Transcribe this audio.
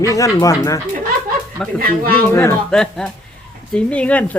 มีเงินบ่นะ มันก็สิมีเงิน สิมีเงิน